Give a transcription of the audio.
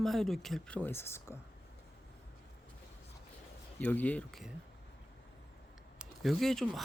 이렇게 할 필요가 있었을까? 여기에 이렇게 여기에 좀.